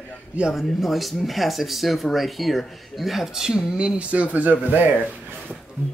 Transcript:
You have a nice massive sofa right here. You have two mini sofas over there.